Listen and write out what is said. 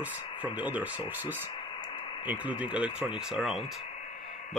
From the other sources, including electronics around, but